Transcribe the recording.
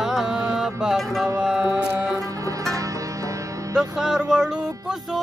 باخوا. د ښار وړو کوڅو.